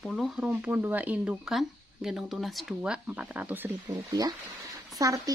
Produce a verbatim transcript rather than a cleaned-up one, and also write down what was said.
Rumpun dua indukan, gendong tunas dua, empat ratus ribu rupiah. Sarti.